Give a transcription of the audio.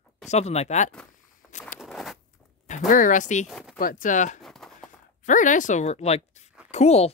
Something like that. Very rusty, but very nice over, like, cool.